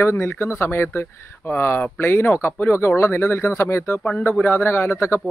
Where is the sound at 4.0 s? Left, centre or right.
Centre.